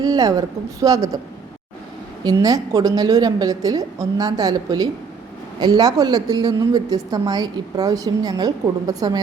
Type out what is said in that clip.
എല്ലാവർക്കും സ്വാഗതം. ഇന്ന് കൊടുങ്ങല്ലൂർ അമ്പലത്തിൽ ഒന്നാം താലപ്പൊലി. എല്ലാ കൊല്ലത്തിൽ നിന്നും വ്യത്യസ്തമായി ഇപ്രാവശ്യം ഞങ്ങൾ കുടുംബസമേതം.